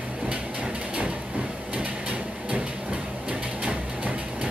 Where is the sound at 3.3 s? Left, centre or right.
Right.